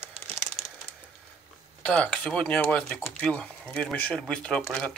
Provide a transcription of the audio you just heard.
Так, сегодня я в Асди купил вермишель быстрого приготовления.